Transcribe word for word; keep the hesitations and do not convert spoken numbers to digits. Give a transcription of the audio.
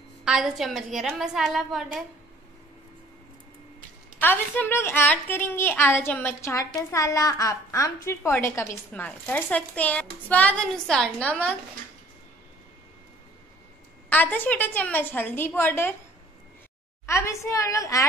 आधा चम्मच गरम मसाला पाउडर। अब इसमें हम लोग ऐड करेंगे आधा चम्मच चाट मसाला। आप आमचूर पाउडर का भी इस्तेमाल कर सकते हैं। स्वाद अनुसार नमक, आधा छोटा चम्मच हल्दी पाउडर। अब इसमें हम लोग ऐड